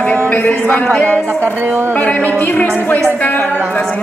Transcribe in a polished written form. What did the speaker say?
Pérez Sirvan para el acarreo para emitir respuesta la.